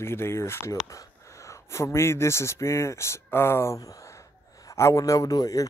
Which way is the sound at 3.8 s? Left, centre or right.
Left.